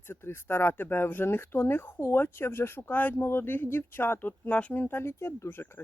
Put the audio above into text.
33 стара, тебе вже ніхто не хоче, вже шукають молодих дівчат. От наш менталітет дуже красивий.